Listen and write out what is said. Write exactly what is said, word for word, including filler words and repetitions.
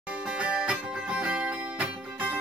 (no speech)